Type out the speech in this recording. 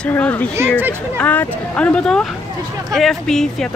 We're already here at, ano ba to? AFP Theater.